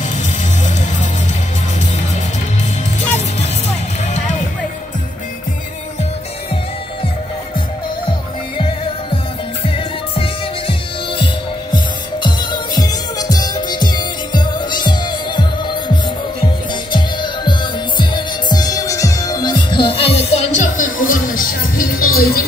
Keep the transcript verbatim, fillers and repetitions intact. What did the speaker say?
我们可爱的观众们，如果你们 shopping mall 已经。